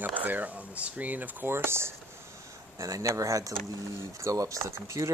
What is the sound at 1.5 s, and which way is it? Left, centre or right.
Speech, right.